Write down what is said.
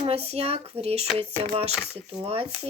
Ось як вирішується ваша ситуація.